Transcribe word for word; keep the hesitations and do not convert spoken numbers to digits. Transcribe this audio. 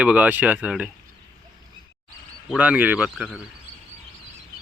हे बघा, अशी असं उडान गेली बदका सगळी.